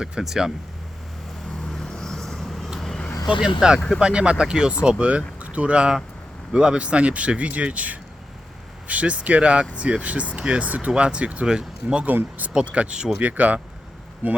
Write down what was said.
Konsekwencjami. Powiem tak, chyba nie ma takiej osoby, która byłaby w stanie przewidzieć wszystkie reakcje, wszystkie sytuacje, które mogą spotkać człowieka w